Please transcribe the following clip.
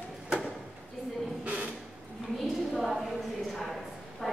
Is that if you need to develop your clear targets by